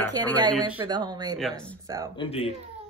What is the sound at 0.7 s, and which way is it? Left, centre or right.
Speech, centre.